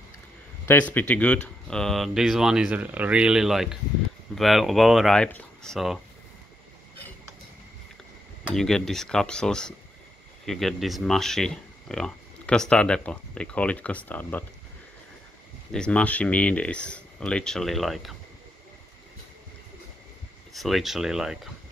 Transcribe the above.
Tastes pretty good. This one is really like well ripe, so you get these capsules, you get this mushy, yeah, custard apple. They call it custard, but this mushy meat is literally like, it's literally like.